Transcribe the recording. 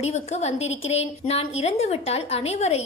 முடிவுக்கு வந்திருக்கிறேன். நான் இறந்துவிட்டால் அனைவரையும்